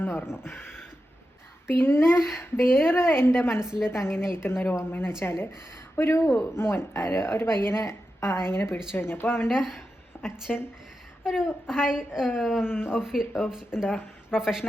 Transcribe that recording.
പറഞ്ഞു. പിന്നെ വേറെ എന്റെ മനസ്സിൽ തങ്ങി നിൽക്കുന്നൊരു ഓർമ്മയെന്ന് വെച്ചാൽ, ഒരു മോൻ, ഒരു പയ്യനെ ഇങ്ങനെ പിടിച്ചു കഴിഞ്ഞപ്പോൾ അവന്റെ അച്ഛൻ ഒരു ഹൈ എന്താ പ്രൊഫഷണൽ.